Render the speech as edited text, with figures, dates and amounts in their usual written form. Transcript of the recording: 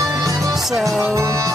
So.